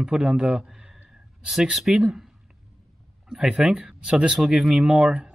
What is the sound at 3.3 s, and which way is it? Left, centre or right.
Speech, centre.